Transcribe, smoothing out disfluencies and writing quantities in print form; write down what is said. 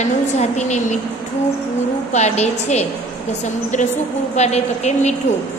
માનવ જાતિને મીઠું પૂરું પાડે છે. કે સમુદ્ર શું પૂરું પાડે? તો કે મીઠું.